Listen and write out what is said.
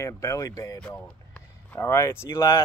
Bellyband on. All right, it's Eli